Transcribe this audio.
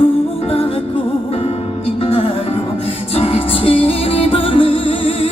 받고 있나요? 지친 이 밤을.